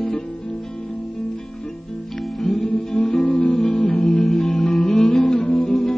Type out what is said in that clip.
(no speech)